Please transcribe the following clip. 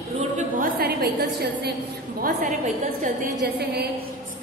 Road पे बहुत सारे व्हीकल्स चलते हैं, बहुत सारे व्हीकल्स चलते हैं, जैसे है।